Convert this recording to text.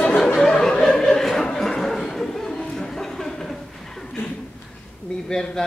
Mi verdadero.